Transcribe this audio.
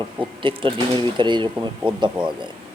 প্রত্যেকটা ডিমের ভিতরে এরকমের পর্দা পাওয়া যায়।